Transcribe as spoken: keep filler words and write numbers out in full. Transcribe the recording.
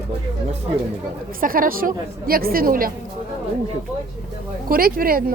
На сірому зараз. Все хорошо? Як синуля? Учиться. Курить вредно.